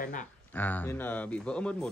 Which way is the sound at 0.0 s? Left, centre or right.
Left.